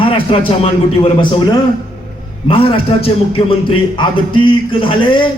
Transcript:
महाराष्ट्राच्या मानगुटीवर बसवलं. महाराष्ट्राचे मुख्यमंत्री आगतिक झाले.